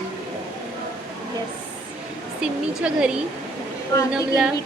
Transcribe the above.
Yes, सिम्मीच्या घरी ओनमला.